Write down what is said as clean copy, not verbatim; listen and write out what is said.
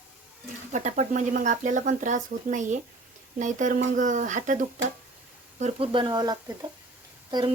पटापट, म्हणजे मग आपल्याला पण त्रास होत नाही आहे, नाहीतर मग हात दुखतात, भरपूर बनवावं लागतं. तर.